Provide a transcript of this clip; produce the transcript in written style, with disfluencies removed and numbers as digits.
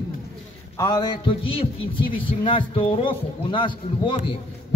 Але тоді, в кінці 18-го року, у нас у Львові.